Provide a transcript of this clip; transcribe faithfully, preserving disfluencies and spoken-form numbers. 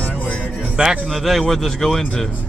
Highway, I guess. Back in the day, where'd this go into?